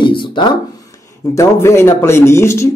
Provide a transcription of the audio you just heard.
isso, tá? Então, vem aí na playlist.